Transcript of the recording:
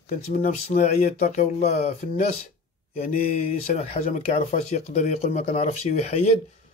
كنتمنى من الصناعية يتقيو الله في الناس، يعني الإنسان واحد الحاجة ما كيعرفهاش يقدر يقول ما كنعرفش ويحيد.